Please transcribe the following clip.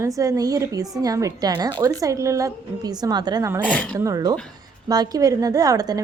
Balance വരുന്ന ഈ ഒരു പീസ് ഞാൻ വെട്ടാണ്. ഒരു സൈഡിലുള്ള പീസ് മാത്രമേ നമ്മൾ വെട്ടുന്നുള്ളൂ, ബാക്കി വരുന്നത് അവിടെ തന്നെ.